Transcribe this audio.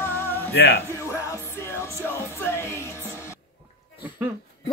Yeah. You have sealed your fate.